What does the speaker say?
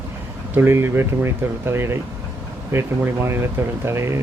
தொழிலில் வேற்றுமொழித்தவர்கள் தலையீடை, வேற்றுமொழி மாநிலத்தவர்கள்.